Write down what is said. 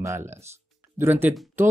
Malas. Durante todo